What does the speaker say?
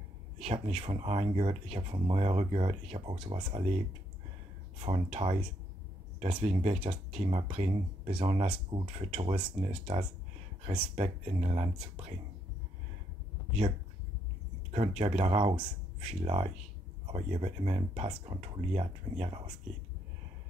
Ich habe nicht von einem gehört, ich habe von mehreren gehört, ich habe auch sowas erlebt von Thais. Deswegen werde ich das Thema bringen. Besonders gut für Touristen ist das, Respekt in ein Land zu bringen. Ihr könnt ja wieder raus, vielleicht, aber ihr werdet immer im Pass kontrolliert, wenn ihr rausgeht.